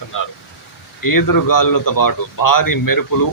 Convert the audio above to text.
ఈదురుగాలులతో పాటు భారీ మెరుపులు,